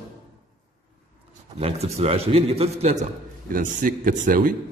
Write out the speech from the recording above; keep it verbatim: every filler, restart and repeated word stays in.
لا نكتب سبعة وعشرين هي تسعة في ثلاثة. إذا C كتساوي.